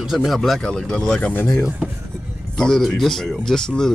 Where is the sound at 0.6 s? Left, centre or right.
Centre.